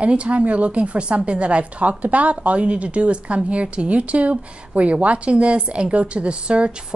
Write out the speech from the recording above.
Anytime you're looking for something that I've talked about, all you need to do is come here to YouTube where you're watching this and go to the search.